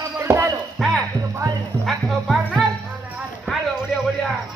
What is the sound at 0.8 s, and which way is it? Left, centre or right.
Speech, centre.